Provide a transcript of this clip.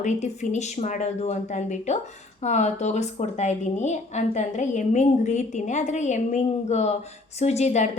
ರೀತಿ ಫಿನಿಶ್ ಮಾಡೋದು ಅಂತ ಅಂದ್ಬಿಟ್ಟು ತೋರಿಸ್ಕೊಡ್ತಾ ಇದ್ದೀನಿ. ಅಂತಂದರೆ ಎಮ್ಮಿಂಗ್ ರೀತಿಯೇ, ಆದರೆ ಎಮ್ಮಿಂಗ್ ಸೂಜಿ ದಾರದಲ್ಲಿ.